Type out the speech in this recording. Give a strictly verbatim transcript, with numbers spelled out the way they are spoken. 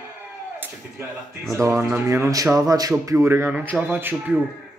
Madonna mia, non ce la faccio più, raga, non ce la faccio più.